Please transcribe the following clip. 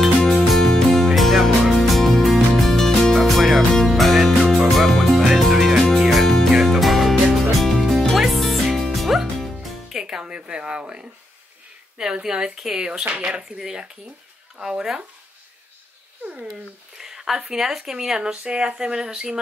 Brindamos. Pa' afuera, pa' adentro, pa' abajo y pa' adentro y al estómago. Pues, qué cambio he pegado, ¿eh? De la última vez que os había recibido yo aquí. Ahora. Al final es que mira, no sé hacérmelos así.